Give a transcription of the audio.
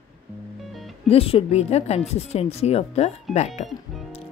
This should be the consistency of the batter.